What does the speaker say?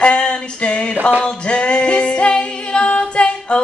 And he stayed all day. He stayed all day.